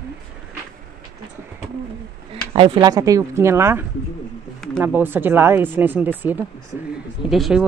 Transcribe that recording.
Aí eu fui lá, catei o pinha lá, na bolsa de lá, esse lenço umedecido. E deixei o